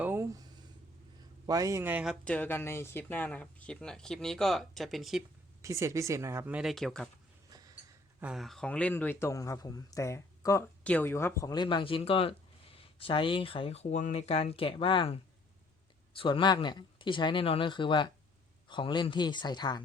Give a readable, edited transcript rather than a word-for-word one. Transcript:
ไว้ยังไงครับ เจอกันในคลิปหน้านะครับ คลิปนี้ก็จะเป็นคลิปพิเศษพิเศษหน่อยครับ ไม่ได้เกี่ยวกับ ของเล่นโดยตรงครับผม แต่ก็เกี่ยวอยู่ครับของเล่นบางชิ้นก็ ใช้ไขควงในการแกะบ้าง ส่วนมากเนี่ยที่ใช้แน่นอนก็คือว่า ของเล่นที่ใส่ถ่าน